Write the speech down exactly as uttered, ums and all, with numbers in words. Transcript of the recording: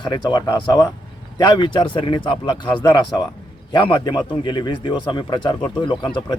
खारीचा वाटा असावा, त्या विचारसरणीचा आपला खासदार असावा. ह्या माध्यमातून गेले वीस दिवस आम्ही प्रचार करतोय. लोकांचा प्रति.